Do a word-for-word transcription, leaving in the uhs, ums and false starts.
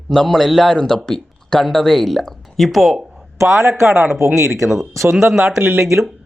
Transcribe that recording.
നമ്മളെല്ലാവരും തപ്പി, കണ്ടതേയില്ല. ഇപ്പോൾ പാലക്കാടാണ് പൊങ്ങിയിരിക്കുന്നത്. സ്വന്തം നാട്ടിലില്ലെങ്കിലും.